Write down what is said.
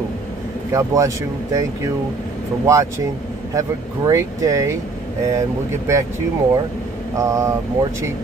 God bless you. Thank you for watching. Have a great day, and we'll get back to you more. More cheat.